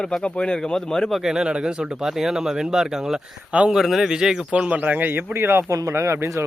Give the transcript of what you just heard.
ஒரு பக்கம் போயின்னு இருக்கும்போது மறுபக்கம் என்ன நடக்குதுன்னு சொல்லிட்டு பார்த்தீங்கன்னா நம்ம வெண்பா இருக்காங்களா, அவங்க இருந்துன்னு விஜய்க்கு ஃபோன் பண்ணுறாங்க. எப்படிடா ஃபோன் பண்ணுறாங்க அப்படின்னு சொல்லி.